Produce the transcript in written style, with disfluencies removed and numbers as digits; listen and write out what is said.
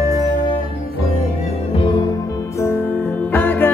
I got.